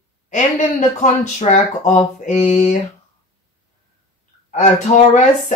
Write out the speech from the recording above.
Ending the contract of a Taurus.